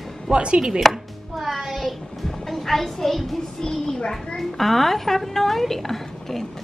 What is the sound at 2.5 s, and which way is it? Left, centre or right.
Speech, centre.